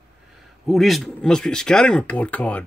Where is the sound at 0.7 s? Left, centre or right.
Centre.